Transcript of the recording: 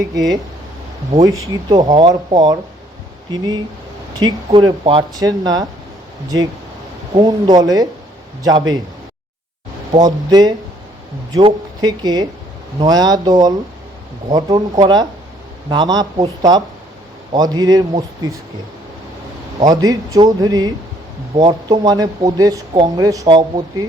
থেকে বহিষ্কৃত হওয়ার পর তিনি ঠিক করে পারছেন না যে কোন দলে যাবেন। পদ্মে যোগ থেকে নয়া দল গঠন করা নানা প্রস্তাব অধীরের মস্তিষ্কে। অধীর চৌধুরী বর্তমানে প্রদেশ কংগ্রেস সভাপতি।